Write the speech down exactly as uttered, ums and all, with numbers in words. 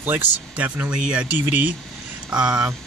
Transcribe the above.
Netflix, definitely uh, D V D. Uh,